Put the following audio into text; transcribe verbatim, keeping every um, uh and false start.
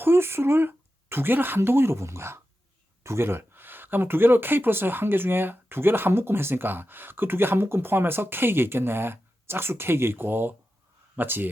홀수를 두 개를 한 덩어리로 보는 거야. 두 개를. 그러면 두 개를 K 플러스 한 개 중에 두 개를 한 묶음 했으니까 그 두 개 한 묶음 포함해서 K개 있겠네. 짝수 K개 있고. 맞지?